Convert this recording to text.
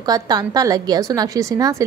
का तांता लग गया। सोनाक्षी सिन्हा से।